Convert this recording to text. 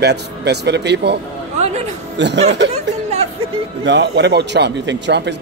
Best for the people? Oh, no. No. What about Trump? You think Trump is